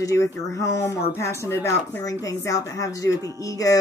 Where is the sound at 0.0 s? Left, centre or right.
Left.